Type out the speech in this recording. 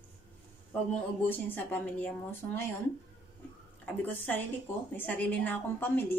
Huwag mong ubusin sa pamilya mo. So ngayon, sabi ko sa sarili ko, may sarili na akong pamilya.